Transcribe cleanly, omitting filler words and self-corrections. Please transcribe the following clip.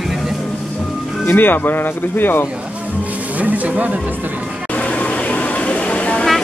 Ini ya banana crispy ya Om? Iya. Boleh dicoba, ada testernya.